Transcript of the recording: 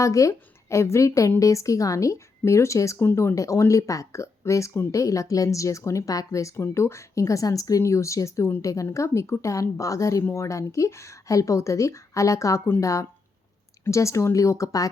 అలాగే ఎవ్రీ 10 డేస్కి కానీ మీరు చేసుకుంటూ ఉంటే, ఓన్లీ ప్యాక్ వేసుకుంటే, ఇలా క్లెన్స్ చేసుకొని ప్యాక్ వేసుకుంటూ ఇంకా sun screen use చేస్తూ ఉంటే కనుక మీకు ట్యాన్ బాగా రిమూవ్ అవ్వడానికి హెల్ప్ అవుతుంది. అలా కాకుండా జస్ట్ ఓన్లీ ఒక ప్యాక్.